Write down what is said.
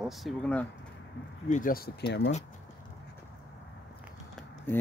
Let's see, we're gonna readjust the camera.